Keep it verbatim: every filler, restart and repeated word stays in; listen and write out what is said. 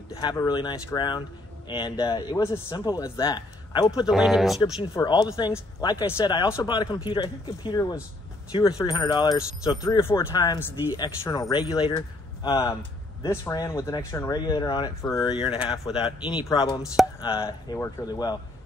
Have a really nice ground, and uh, it was as simple as that. I will put the link in the description for all the things. Like I said, I also bought a computer. I think the computer was two or three hundred dollars, so three or four times the external regulator. Um, this ran with an external regulator on it for a year and a half without any problems. Uh, it worked really well.